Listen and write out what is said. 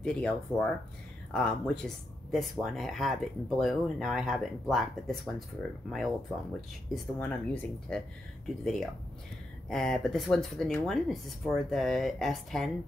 Video for, which is this one. I have it in blue, and now I have it in black, but this one's for my old phone, which is the one I'm using to do the video. But this one's for the new one. This is for the S10.